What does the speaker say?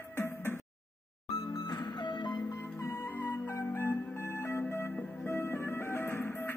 (no speech)